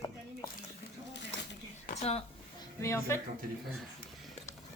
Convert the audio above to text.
Tiens, mais en fait. Ton téléphone.